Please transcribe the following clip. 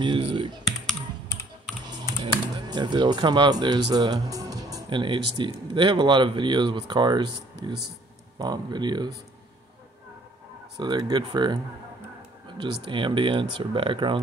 Music. And if it'll come up, there's an HD. They have a lot of videos with cars, these Bonk videos. So they're good for just ambience or background.